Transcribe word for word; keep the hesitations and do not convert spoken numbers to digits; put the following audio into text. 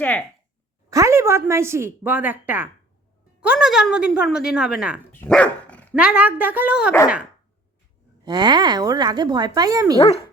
খালি বদমাইশি, বদ একটা। কোনো জন্মদিন ফন্মদিন হবে না, না রাগ দেখালেও হবে না। হ্যাঁ, ওর রাগে ভয় পাই আমি।